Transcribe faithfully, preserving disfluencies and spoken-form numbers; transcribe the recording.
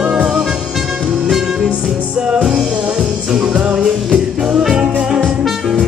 นี่คือสิ่งสำคัญที่เรายังอยู่ด้วยกัน